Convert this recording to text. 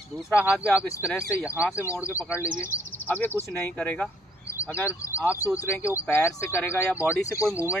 दूसरा हाथ भी आप इस तरह से यहाँ से मोड़ के पकड़ लीजिए। अब ये कुछ नहीं करेगा। अगर आप सोच रहे हैं कि वो पैर से करेगा या बॉडी से कोई मूवमेंट।